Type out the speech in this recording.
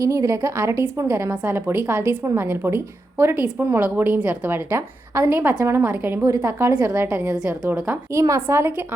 ഇനി ഇതിലേക്ക് 1/2 ടീസ്പൂൺ ഗരം മസാലപ്പൊടി, 1/4 ടീസ്പൂൺ മഞ്ഞൾപ്പൊടി, 1 ടീസ്പൂൺ മുളക് പൊടിയും ചേർത്ത് വഴറ്റാം. അതിന്റെയും പച്ചമണം മാറിക്കഴിയുമ്പോൾ ഒരു തക്കാളി ചെറുതായിട്ട് അരിഞ്ഞത് ചേർത്ത് കൊടുക്കാം. ഈ മസാലയ്ക്ക്